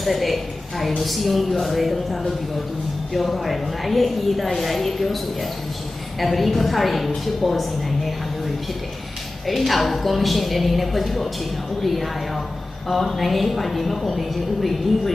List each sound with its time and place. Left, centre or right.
0.0 s a woman's voice: centre